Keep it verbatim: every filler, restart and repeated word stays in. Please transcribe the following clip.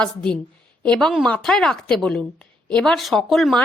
দিন এবং মাথায় রাখতে বলুন। এবার সকল মা।